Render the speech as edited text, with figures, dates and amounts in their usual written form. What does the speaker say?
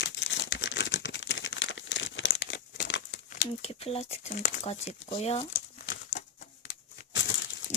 이렇게 플라스틱 점토까지 있고요.